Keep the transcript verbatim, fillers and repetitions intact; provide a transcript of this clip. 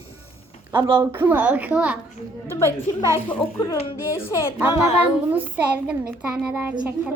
Abla okuma okuma. Dur bakayım, belki okurum diye şey etmem. Abla ben bunu sevdim. Bir tane daha çekelim.